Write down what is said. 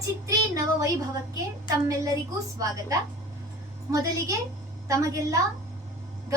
ಚಿತ್ರಿ ನವವೈಭವಕ್ಕೆ ತಮ್ಮೆಲ್ಲರಿಗೂ ಸ್ವಾಗತ. ಮೊದಲಿಗೆ ತಮಗೆಲ್ಲ.